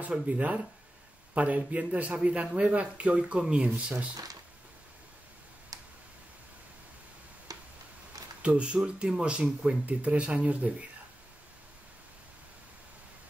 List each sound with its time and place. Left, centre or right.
0.1 s speech: right
8.4 s speech: right